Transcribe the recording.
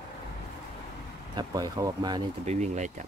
ถ้าปล่อยเขาออกมานี่จะไปวิ่งไล่จับ